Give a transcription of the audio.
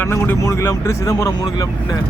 Kannangudi 3 kilometre, Chidambaram 3 kilometre.